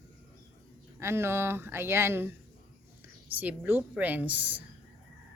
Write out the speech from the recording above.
Ano, ayan. Si Blue Prince.